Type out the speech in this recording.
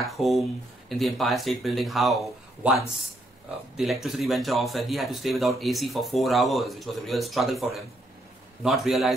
Home in the Empire State Building, how once the electricity went off and he had to stay without AC for 4 hours, which was a real struggle for him, not realizing.